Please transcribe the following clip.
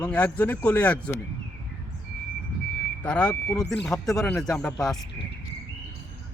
এবং একজনে কোলে একজনে। তারা কোনোদিন ভাবতে পারে না যে আমরা বাঁচব।